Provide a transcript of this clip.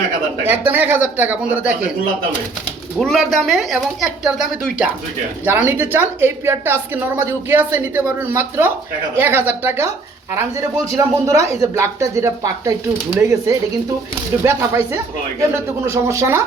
1000 টাকা। একদম 1000 টাকা বন্ধুরা দেখেন। গোল্লার দামে। গুল্লার দামে এবং একটার দামে দুইটা। দুইটা। যারা নিতে চান এই পেয়ারটা আজকে নর্মালি উকে আছে, নিতে পারবেন মাত্র 1000 টাকা। আর আমি যেটা বলছিলাম বন্ধুরা, এই যে ব্ল্যাকটা যেটা পাকটা একটু ঝুলে গেছে, এটা কিন্তু একটু ব্যথা পাইছে, এমনিতে কোনো সমস্যা না।